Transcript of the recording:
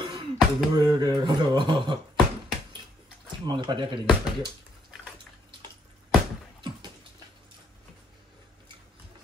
Aduh, ya, kayak kata. Mang padi ka ding padi.